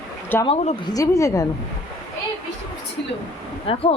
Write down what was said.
জামাগুলো ভিজে ভিজে কেন? এই বৃষ্টি পড়ছিল। এখন।